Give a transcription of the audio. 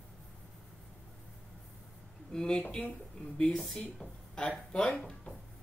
Meeting BC at point.